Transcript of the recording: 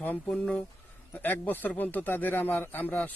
সম্পূর্ণ 1 বছর পর্যন্ত তাদের আমরা।